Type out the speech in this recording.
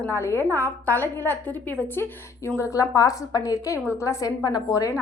அதனாலேயே நான் தலைகீழாக திருப்பி வச்சு இவங்களுக்கெல்லாம் பார்சல் பண்ணியிருக்கேன், இவங்களுக்கெல்லாம் சென்ட் பண்ண போகிறேன்னு.